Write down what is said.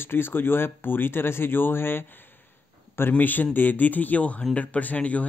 को जो है पूरी तरह से जो है परमिशन दे दी थी कि वो 100% जो है।